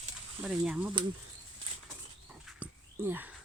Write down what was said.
บ่ได้ย่างมาเบิ่ง เนี่ย